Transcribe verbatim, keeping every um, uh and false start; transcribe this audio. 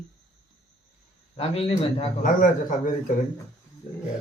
লাগলে নেবেন থাকো। লাগলে আছে, থাকলে দিতে।